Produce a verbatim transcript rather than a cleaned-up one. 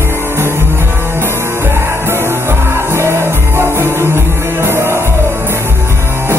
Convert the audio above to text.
Bad moon rising, but will you leave me alone?